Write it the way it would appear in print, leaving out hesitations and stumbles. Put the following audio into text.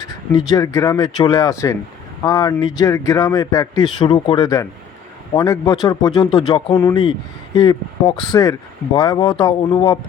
নিজের গ্রামে চলে আসেন আর নিজের গ্রামে প্র্যাকটিস শুরু করে দেন। অনেক বছর পর্যন্ত যখন উনি পক্সের ভয়াবহতা অনুভব।